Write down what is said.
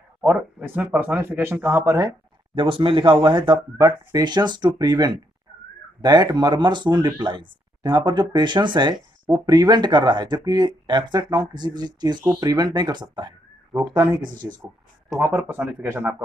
और इसमें पर्सोनिफिकेशन कहाँ पर है, जब उसमें लिखा हुआ है the but patience to prevent that murmur soon replies, तो यहाँ पर जो पेशेंस है वो प्रिवेंट कर रहा है, जबकि एब्स्ट्रैक्ट नाउन किसी भी चीज़ को प्रिवेंट नहीं कर सकता है, रोकता नहीं किसी चीज़ को, तो वहाँ पर पर्सोनिफिकेशन आपका।